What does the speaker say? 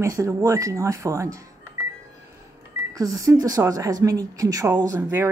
Method of working, I find, because the synthesiser has many controls and